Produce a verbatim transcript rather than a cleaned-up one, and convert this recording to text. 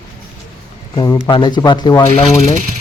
कारण पाण्याची पातळी वाढल्यामुळे.